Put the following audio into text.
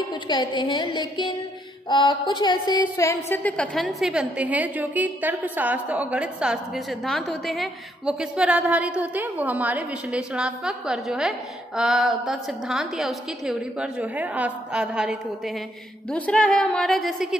कुछ कहते हैं, लेकिन कुछ ऐसे स्वयं सिद्ध कथन से बनते हैं जो कि तर्कशास्त्र और गणित शास्त्र के सिद्धांत होते हैं। वो किस पर आधारित होते हैं? वो हमारे विश्लेषणात्मक पर जो है तत्सिद्धांत या उसकी थ्योरी पर जो है आधारित होते हैं। दूसरा है हमारा जैसे कि।